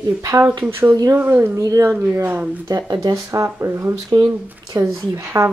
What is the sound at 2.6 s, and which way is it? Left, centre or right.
Speech, right.